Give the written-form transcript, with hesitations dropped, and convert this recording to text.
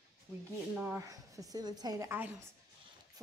We getting our facilitated items.